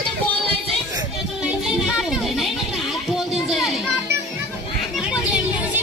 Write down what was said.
बललाई चाहिँ राख्नु हुँदैन है, नत्र हात पोलिदिन्छ यसले। अनि।